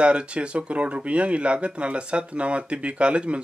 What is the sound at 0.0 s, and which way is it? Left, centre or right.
Speech, right.